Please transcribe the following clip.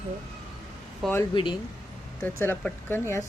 Fall bidding. तर चला पटकन या.